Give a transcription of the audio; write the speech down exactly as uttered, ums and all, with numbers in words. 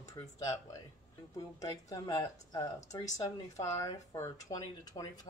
Proof that way. We'll bake them at uh, three seventy-five for twenty to twenty-five.